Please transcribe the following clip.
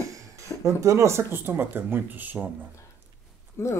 Antenor, você costuma ter muito sono? Não.